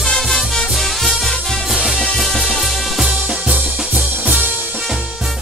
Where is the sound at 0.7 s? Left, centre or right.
Centre.